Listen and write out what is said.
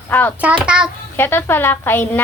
Out. Shout out. Shoutout pala kay.